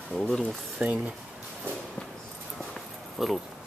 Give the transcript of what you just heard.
A little thing, little